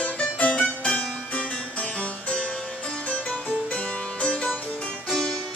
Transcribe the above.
(no speech)